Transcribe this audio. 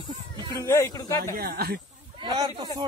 इकडून इकडून काढ. यार तो सोड.